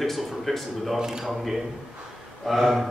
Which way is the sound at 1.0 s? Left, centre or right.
Right.